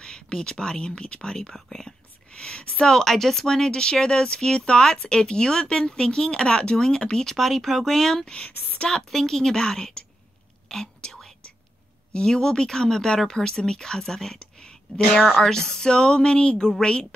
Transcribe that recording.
Beachbody and Beachbody programs. So I just wanted to share those few thoughts. If you have been thinking about doing a Beachbody program, stop thinking about it and do it. You will become a better person because of it. There are so many great